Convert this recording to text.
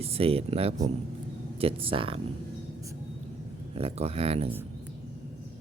เศษนะครับผม 73 แล้วก็ 51